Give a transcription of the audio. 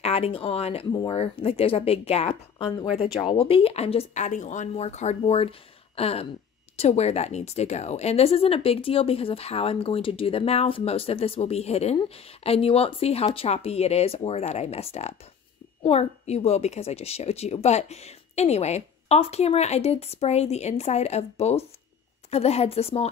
adding on more, like there's a big gap on where the jaw will be. I'm just adding on more cardboard to where that needs to go. And this isn't a big deal because of how I'm going to do the mouth. Most of this will be hidden and you won't see how choppy it is or that I messed up. Or you will because I just showed you. But anyway, off camera, I did spray the inside of both of the heads, the small